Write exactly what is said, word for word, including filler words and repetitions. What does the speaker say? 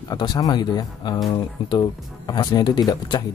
atau sama gitu ya, uh, untuk hasilnya itu tidak pecah gitu.